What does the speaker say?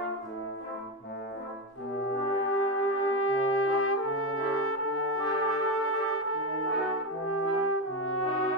(no speech)